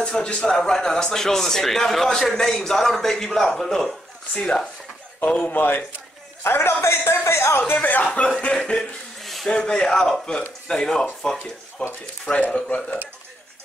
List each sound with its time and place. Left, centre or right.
0.0 s speech: centre
4.3 s speech: centre
5.2 s a man's voice: left
6.4 s a man's voice: left
7.7 s speech: left
8.7 s chuckle: centre
9.5 s speech: centre